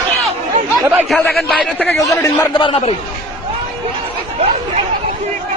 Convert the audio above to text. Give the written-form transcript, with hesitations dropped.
এ ভাই, খেয়াল রাখেন, বাইরে থেকে কেউ যেন ঢিল মারতে পারে না পারে।